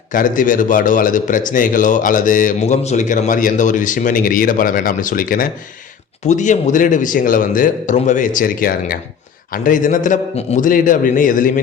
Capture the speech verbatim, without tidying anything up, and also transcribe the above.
கருத்து வேறுபாடோ அல்லது பிரச்சனைகளோ அல்லது முகம் சுளிக்கிற மாதிரி எந்த ஒரு விஷயமே நீங்கள் ஈடுபட வேண்டாம் அப்படின்னு சொல்லிக்கிறேன். புதிய முதலீடு விஷயங்களை வந்து ரொம்பவே எச்சரிக்கையாக இருங்க. அன்றைய தினத்தில் முதலீடு அப்படின்னு எதுலேயுமே.